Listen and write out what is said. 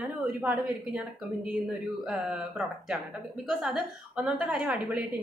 ഞാൻ ഒരുപാട് പേർക്ക് ഞാൻ റെക്കമെൻഡ് ചെയ്യുന്ന ഒരു പ്രൊഡക്റ്റാണ് കേട്ടോ. Because അത് ഒന്നാമത്തെ കാര്യം അടിപൊളിയായിട്ട്.